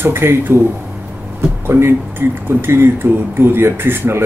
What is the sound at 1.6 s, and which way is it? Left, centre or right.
Speech, right.